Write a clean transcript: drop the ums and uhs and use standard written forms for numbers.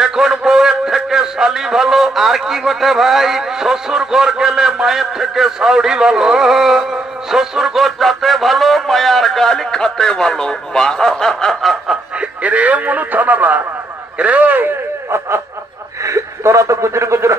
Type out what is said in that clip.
এখন বউয়ের থেকে শালি ভালো। আর কি বটে ভাই? শ্বশুর ঘর গেলে মায়ের থেকে শাউড়ি ভালো। শ্বশুর ঘর যাতে ভালো, মায়ার গালি খাতে ভালো। এরে মনু থানারা রে, তোরা তো গুজর গুজর।